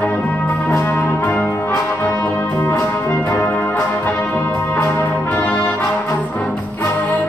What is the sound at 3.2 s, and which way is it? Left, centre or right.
Music, left.